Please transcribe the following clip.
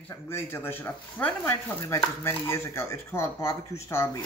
Something really delicious. A friend of mine taught me to make this many years ago. It's called barbecue style meat.